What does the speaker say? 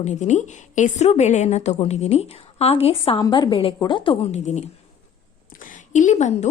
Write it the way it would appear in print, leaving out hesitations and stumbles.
ತೊಗೊಂಡಿದ್ದೀನಿ, ಹೆಸರು ಬೇಳೆಯನ್ನು ತೊಗೊಂಡಿದ್ದೀನಿ, ಹಾಗೆ ಸಾಂಬಾರ್ ಬೇಳೆ ಕೂಡ ತೊಗೊಂಡಿದ್ದೀನಿ. ಇಲ್ಲಿ ಬಂದು.